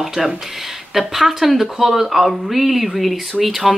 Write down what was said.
Bottom. The pattern, the colours are really, really sweet on.